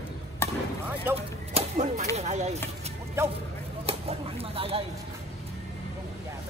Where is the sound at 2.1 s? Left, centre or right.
Right.